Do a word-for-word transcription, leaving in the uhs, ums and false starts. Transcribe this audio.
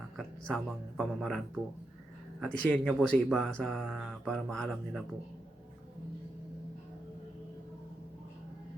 Kasamang pamamaraan po. At i-share nyo po sa iba sa, para maalam nila po.